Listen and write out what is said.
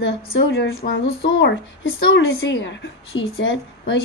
The soldiers found the sword. "His soul is here," she said, but.